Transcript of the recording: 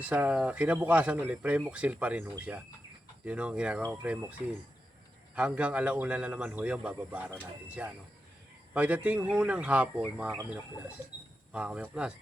Sa kinabukasan ulit, Premoxil pa rin ho siya. Yun ang ginagawa ko, Premoxil. Hanggang alauna na naman ho yun, bababara natin siya. No? Pagdating ho ng hapon, mga kaminok Pinas,